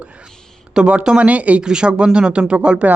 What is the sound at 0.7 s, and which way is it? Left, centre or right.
Speech, centre.